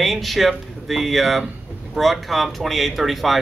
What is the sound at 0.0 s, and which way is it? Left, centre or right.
Speech, centre.